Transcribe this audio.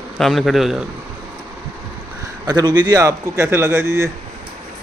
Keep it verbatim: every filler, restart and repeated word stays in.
सामने खड़े हो जाओ। अच्छा रूबी जी, आपको कैसे लगा जी ये?